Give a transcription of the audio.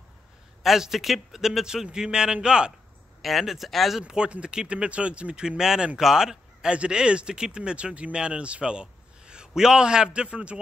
as to keep the mitzvah between man and God. And it's as important to keep the mitzvah between man and God as it is to keep the mitzvah between man and his fellow. We all have different